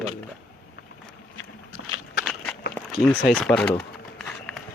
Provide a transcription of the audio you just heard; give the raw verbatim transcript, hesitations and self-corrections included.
King size পারাডো।